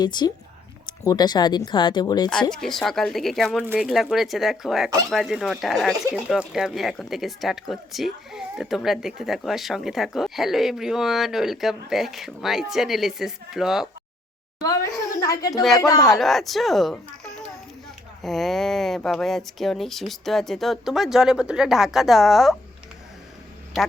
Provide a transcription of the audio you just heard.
দিয়েছি, ওটা সারাদিন খাওয়াতে বলেছে। আজকে সকাল থেকে কেমন মেঘলা করেছে দেখো, এখন বাজে 9টা, আর আজকে ব্লগটা আমি এখন থেকে স্টার্ট করছি। তো তোমরা দেখতে থাকো আর সঙ্গে থাকো। Hello everyone, welcome back my channel SS blog. তুমি এখন ভালো আছো? হ্যাঁ বাবাই আজকে অনেক সুস্থ আছে। তো তোমার জলের বোতলটা ঢাকা দাও।